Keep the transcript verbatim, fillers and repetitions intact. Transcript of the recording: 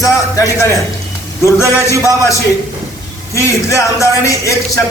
त्या ठिकाणी आहे. दुर्दैवाची बाब अशी की इथल्या आमदारांनी एक शब्द.